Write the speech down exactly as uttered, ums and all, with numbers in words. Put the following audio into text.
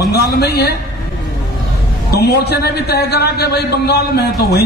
बंगाल में ही है। तो मोर्चे ने भी तय करा कि भाई बंगाल में है तो वहीं।